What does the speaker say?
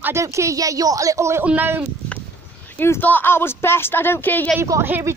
I don't care, yeah, you're a little, little gnome. You thought I was best. I don't care, yeah, you've got a hairy.